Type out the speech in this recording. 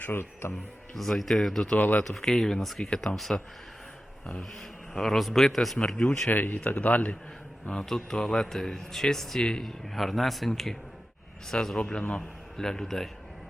Що там зайти до туалету в Києві, наскільки там все розбите, смердюче і так далі. А тут туалети чисті, гарнесенькі, все зроблено для людей.